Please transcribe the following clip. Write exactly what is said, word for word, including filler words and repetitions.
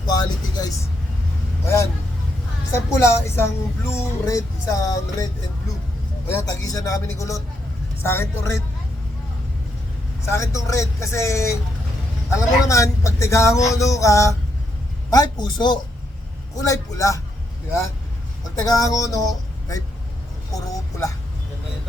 Quality, guys. Ayan. Isang pula, isang blue, red, isang red and blue. Ayan, tag-isa na kami ni Kulot. Sa akin tong red. Sa akin tong red kasi alam mo naman, pag tiga-Angono ka, ay puso. Kulay pula. Di ba? Pag tiga-Angono, ay puro pula.